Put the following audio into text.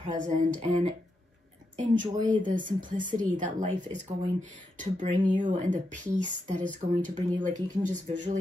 Present and enjoy the simplicity that life is going to bring you and the peace that is going to bring you. Like, you can just visually